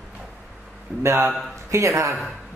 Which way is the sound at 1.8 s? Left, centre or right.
Right.